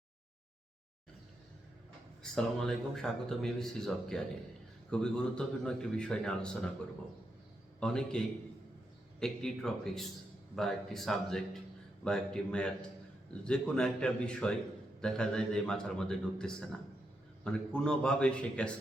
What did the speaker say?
আসসালামু আলাইকুম, স্বাগতম এবিসি জব কেয়ারে। খুবই গুরুত্বপূর্ণ একটি বিষয় নিয়ে আলোচনা করব। অনেকেই একটি টপিকস বা একটি সাবজেক্ট বা একটি ম্যাথ, যে কোনো একটা বিষয় দেখা যায় যে মাথার মধ্যে ঢুকতেছে না, মানে কোনোভাবে সে ক্যাচ।